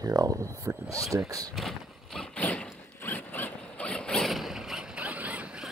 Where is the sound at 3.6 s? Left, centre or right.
Centre.